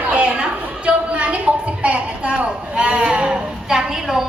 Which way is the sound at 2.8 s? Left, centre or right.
Right.